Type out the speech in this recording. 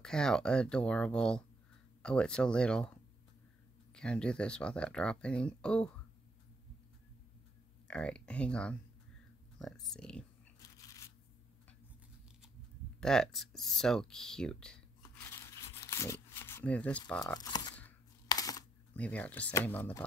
How adorable. Oh, it's so little. Can I do this without dropping him? Oh. All right, hang on. Let's see. That's so cute. Let me move this box. Maybe I'll just set him on the box.